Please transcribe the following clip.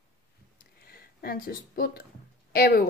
And just put everywhere.